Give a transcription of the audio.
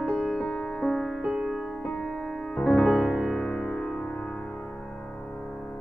(no speech)